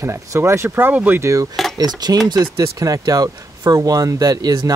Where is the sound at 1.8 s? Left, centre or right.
Right.